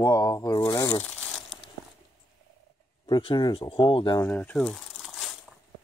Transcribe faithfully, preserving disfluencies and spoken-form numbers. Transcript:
Wall or whatever. Bricks in, there's a hole down there too.